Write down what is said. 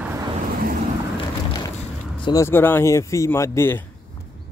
So let's go down here and feed my deer.